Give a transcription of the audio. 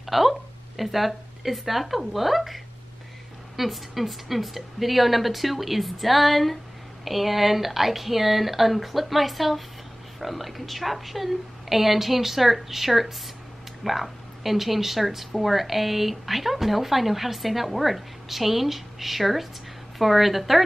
Oh, is that the look? Video number 2 is done, and I can unclip myself from my contraption and change shirts. Wow. And change shirts for a, I don't know if I know how to say that word. Change shirts for the third.